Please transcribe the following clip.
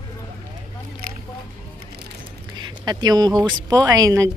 At yung host po ay